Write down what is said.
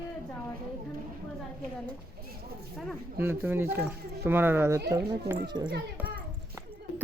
যাওয়া যায় এখানে কি করে যায় কে জানে, তাই না? না, তুমি নিচে আসো। তোমার আর যেতে হবে না, তুমি নিচে আসো।